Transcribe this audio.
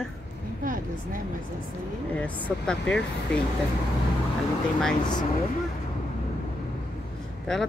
Tem várias, né? Mas essa aí... Essa tá perfeita. Ali tem mais uma. Então ela